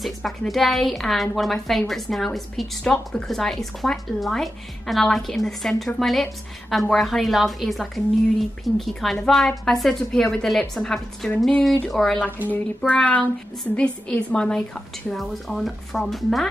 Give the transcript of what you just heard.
Back in the day, and one of my favorites now is Peachstock because it's quite light and I like it in the center of my lips, where Honey Love is like a nudie pinky kind of vibe. I said to Pia with the lips, I'm happy to do a nude or like a nudie brown. So this is my makeup 2 hours on from MAC.